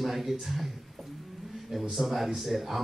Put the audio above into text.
Might get tired. And when somebody said, I'm